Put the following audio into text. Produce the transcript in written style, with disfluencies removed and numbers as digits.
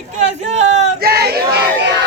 KCR.